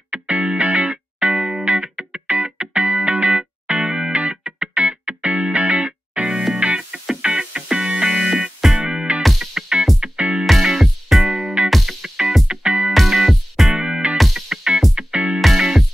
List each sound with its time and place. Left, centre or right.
0.1 s music: right
9.4 s music: centre
10.7 s music: centre
12.4 s music: right
12.9 s music: centre
13.7 s music: right
14.1 s music: centre
14.5 s music: right
15.4 s music: centre